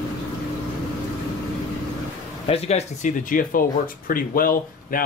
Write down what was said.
As you guys can see, the GFO works pretty well. Now,